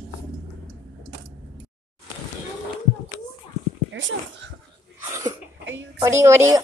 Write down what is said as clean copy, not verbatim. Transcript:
What do you?